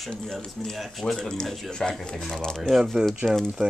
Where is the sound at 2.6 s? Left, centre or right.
Centre.